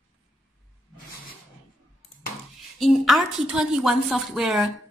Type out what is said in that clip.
In RT21 software,